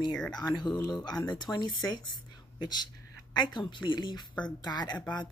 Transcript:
Premiered on Hulu on the 26th, which I completely forgot about.